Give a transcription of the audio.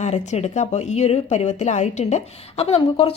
അരച്ചെടുക്കുക. അപ്പോൾ ഈ ഒരു പരുവത്തിലായിട്ടുണ്ട്. അപ്പോൾ നമുക്ക് കുറച്ച്